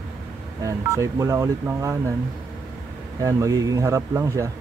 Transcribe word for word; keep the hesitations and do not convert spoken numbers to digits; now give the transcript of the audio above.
Ayan, swipe mo lang ulit ng kanan. Ayan, magiging harap lang siya.